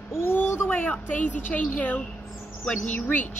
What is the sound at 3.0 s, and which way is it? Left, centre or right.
Speech, left.